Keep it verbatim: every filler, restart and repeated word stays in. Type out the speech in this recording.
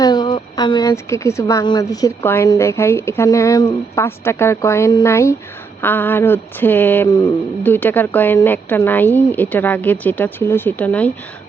আমি আজকে কিছু বাংলাদেশের কয়েন দেখাই। এখানে পাঁচ টাকার কয়েন নাই, আর হচ্ছে দুই টাকার কয়েন একটা নাই, এটার আগে যেটা ছিল সেটা নাই।